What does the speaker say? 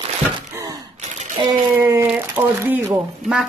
Os digo, más